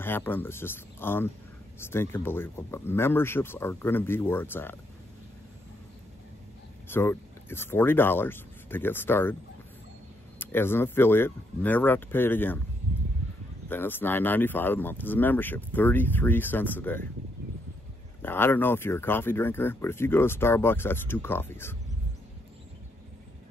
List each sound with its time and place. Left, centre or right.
0.0 s speech: centre
6.9 s speech: centre
10.4 s speech: centre
13.7 s speech: centre
18.2 s speech: centre